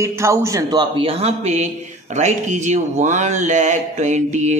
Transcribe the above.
8,000। तो आप यहाँ पे राइट कीजिए 1,28।